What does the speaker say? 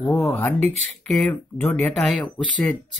वो hard disk के जो डेटा है उससे।